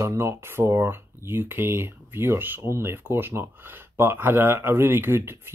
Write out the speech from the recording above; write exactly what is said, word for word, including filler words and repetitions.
Are not for U K viewers only, of course not. But had a, a really good few.